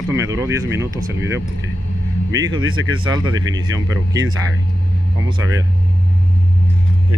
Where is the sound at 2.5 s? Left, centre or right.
Right.